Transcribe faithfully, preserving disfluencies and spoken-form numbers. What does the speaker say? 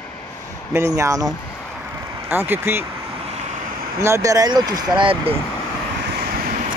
Melegnano. Anche qui un alberello ci starebbe.